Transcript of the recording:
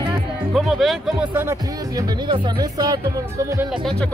¿Cómo ven? ¿Cómo están aquí? Bienvenidas a Neza. ¿Cómo ven la cancha?